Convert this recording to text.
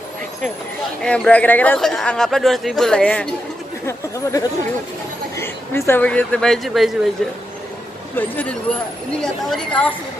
Ya, berapa kira-kira anggaplah 200.000 lah ya. Anggaplah 200.000. Bisa begitu baju, baju, baju. Baju ada dua. Ini nggak tahu nih kaos.